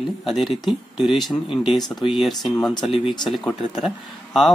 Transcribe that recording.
ಅದೇ ರೀತಿ duration in days ಅಥವಾ ಇಯರ್ಸ್ ಇನ್ ಮಂತ್ಸ್ ಅಲ್ಲಿ, ವೀಕ್ಸ್ ಅಲ್ಲಿ ಕೊಟ್ಟಿರ್ತಾರೆ. ಆ.